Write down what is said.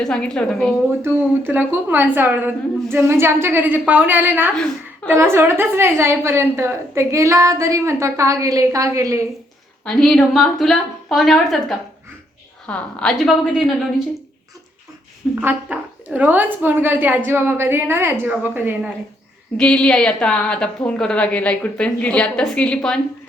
सांगितलं होतं मी. हो, तुला खूप माणसं आवडतात. म्हणजे आमच्या घरी जे पाहुणे आले ना, त्याला सोडतच नाही जाईपर्यंत. ते गेला तरी म्हणता, का गेले, का गेले. आणि ढम्मा, तुला पाहुणे आवडतात का? हा, आजी बाबा कधी येणार लोणीचे? आता रोज फोन करते, आजी बाबा कधी येणार आहे, आजी बाबा कधी येणार आहे. गेली आई आता. आता फोन करू लागेल, आई कुठपर्यंत गेली, आत्ताच गेली पण.